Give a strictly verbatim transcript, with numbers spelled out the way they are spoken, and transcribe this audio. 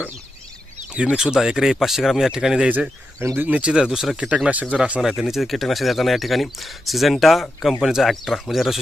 ह्युमिकसुद्धा एकरी पाचशे ग्राम या ठिकाणी द्यायचे. आणि निश्चितच दुसरं कीटकनाशक जर असणार आहे तर निश्चित कीटकनाशक देताना या ठिकाणी सिजेंटा कंपनीचा ॲक्ट्रा म्हणजे रसो.